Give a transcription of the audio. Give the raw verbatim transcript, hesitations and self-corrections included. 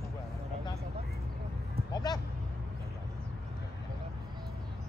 Một năm. Một năm.